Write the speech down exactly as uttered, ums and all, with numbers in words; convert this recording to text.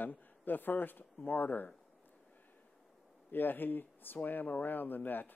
The first martyr. Yet he swam around the net.